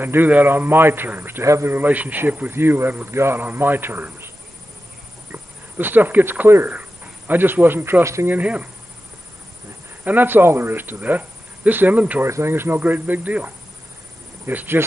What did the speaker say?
And do that on my terms, to have the relationship with you and with God on my terms. The stuff gets clearer. I just wasn't trusting in Him. And that's all there is to that. This inventory thing is no great big deal. It's just